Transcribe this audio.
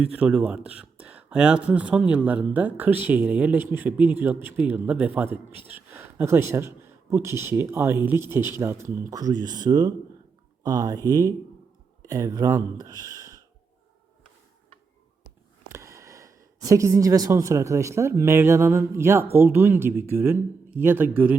Büyük rolü vardır. Hayatının son yıllarında Kırşehir'e yerleşmiş ve 1261 yılında vefat etmiştir. Arkadaşlar, bu kişi Ahilik Teşkilatı'nın kurucusu Ahi Evran'dır. 8. ve son soru arkadaşlar. Mevlana'nın ya olduğun gibi görün ya da görün.